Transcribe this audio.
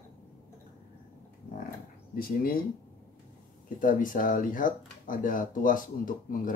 Nah, di sini kita bisa lihat ada tuas untuk menggerakkan.